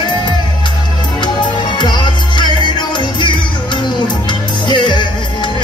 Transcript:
Concentrate on you. Yeah.